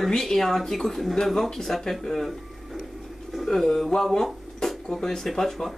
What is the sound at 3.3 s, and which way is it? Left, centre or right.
Speech, centre.